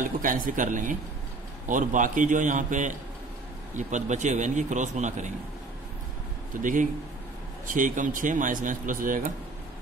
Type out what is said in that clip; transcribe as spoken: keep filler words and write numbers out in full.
को कैंसिल कर लेंगे और बाकी जो यहाँ पे ये पद बचे हुए हैं इनकी क्रॉस गुना करेंगे। तो देखिए छः कम छः minus minus plus हो जाएगा।